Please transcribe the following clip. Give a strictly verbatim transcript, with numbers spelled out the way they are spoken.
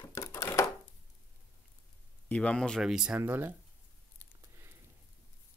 Y vamos revisándola.